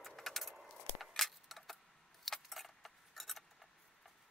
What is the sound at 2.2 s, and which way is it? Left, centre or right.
Keys jangling, centre.